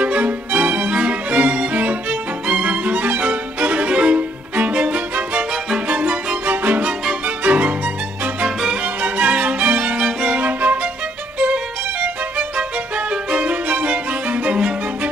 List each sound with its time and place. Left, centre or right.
0.0 s music: right
6.4 s music: right
8.5 s music: centre
8.8 s music: right
9.9 s violin: centre
10.3 s music: right
12.4 s violin: right